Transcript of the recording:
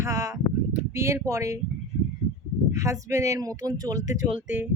বিয়ের পরে হাজবেন্ডের মতন চলতে চলতে।